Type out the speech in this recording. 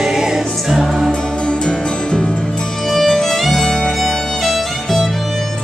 Is done.